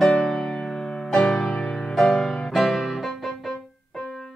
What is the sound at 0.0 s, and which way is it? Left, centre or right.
Music, centre.